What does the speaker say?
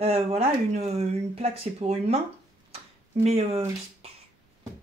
Voilà, une plaque, c'est pour une main. Mais.